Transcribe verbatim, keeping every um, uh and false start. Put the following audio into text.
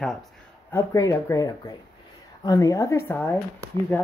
Tops. Upgrade, upgrade, upgrade. On the other side, you've got